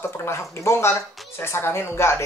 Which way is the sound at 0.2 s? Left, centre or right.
Left.